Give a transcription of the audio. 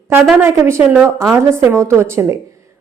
కథానాయక విషయంలో ఆలస్యమవుతూ వచ్చింది.